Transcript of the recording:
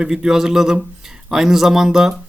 Video hazırladım. Aynı zamanda.